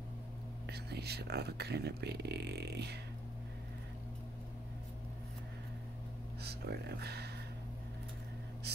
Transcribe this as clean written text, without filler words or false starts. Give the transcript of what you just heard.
And they should all kind of be sort of.